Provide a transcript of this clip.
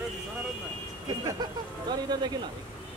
Sir इधर देखिए ना।